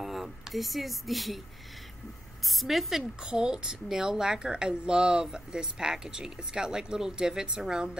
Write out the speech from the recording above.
This is the Smith & Cult nail lacquer. I love this packaging. It's got like little divots around.